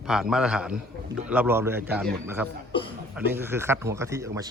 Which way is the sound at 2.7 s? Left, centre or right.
Centre.